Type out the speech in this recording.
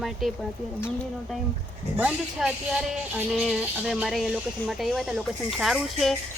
માટે, પણ અત્યારે મંદિરનો ટાઈમ બંધ છે અત્યારે. અને હવે મારે અહીંયા લોકેશન માટે આવ્યા હતા. લોકેશન સારું છે.